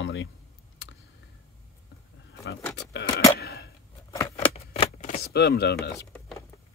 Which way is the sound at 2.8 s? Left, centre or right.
Left.